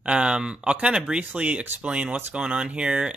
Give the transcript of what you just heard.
I'll kind of briefly explain what's going on here.